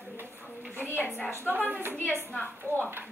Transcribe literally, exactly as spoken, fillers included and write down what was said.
Греция. А что вам известно о